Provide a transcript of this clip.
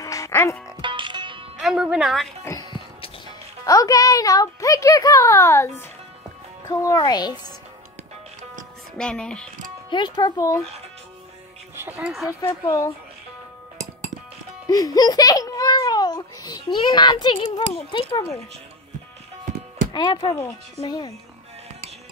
I'm moving on. Okay, now pick your colors. Colores. Spanish. Here's purple. Shut up. Here's purple. Take purple. You're not taking purple. Take purple. I have purple in my hand.